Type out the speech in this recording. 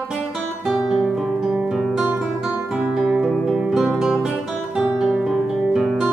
(no speech)